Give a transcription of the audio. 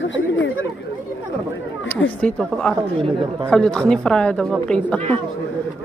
نسيتو في الأرض. حاولي تخنيفرة هذا وقيل.